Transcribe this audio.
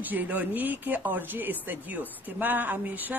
جیلانی که RJ Studios که من همیشه.